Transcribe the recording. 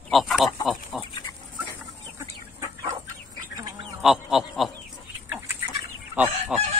Au, au, au, au. Au, au, au. Au, au.